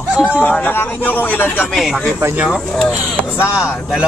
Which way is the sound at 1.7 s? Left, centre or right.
Centre.